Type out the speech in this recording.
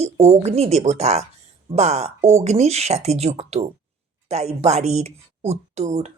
অগ্নি দেবতা বা অগ্নির সাথে যুক্ত। তাই বাড়ির উত্তর,